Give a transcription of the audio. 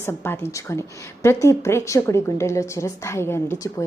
సంపాదించుకొని ప్రతి ప్రేక్షకుడి గుండెల్లో చిరస్థాయిగా నిలిచిపోయే.